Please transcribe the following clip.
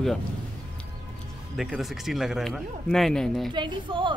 देख के तो 16 लग रहा है ना? नहीं नहीं नहीं, 24।